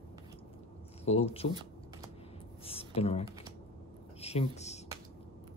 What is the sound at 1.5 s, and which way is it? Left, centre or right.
Computer keyboard, centre.